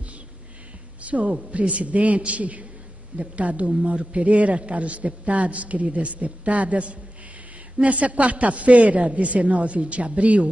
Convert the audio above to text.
Senhor presidente, deputado Mauro Pereira, caros deputados, queridas deputadas, nessa quarta-feira, 19 de abril,